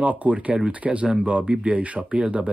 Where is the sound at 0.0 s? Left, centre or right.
Right.